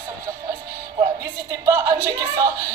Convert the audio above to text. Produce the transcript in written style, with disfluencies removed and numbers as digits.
Ça vous intéresse. Voilà, n'hésitez pas à checker ça.